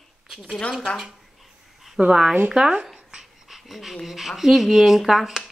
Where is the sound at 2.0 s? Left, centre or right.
Centre.